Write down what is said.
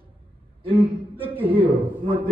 And look at here, one thing.